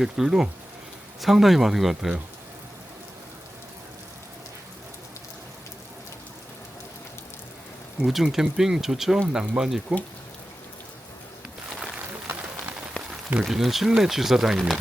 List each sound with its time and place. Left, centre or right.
0.0 s speech: centre
8.0 s speech: centre
12.3 s a sound: right
13.4 s speech: centre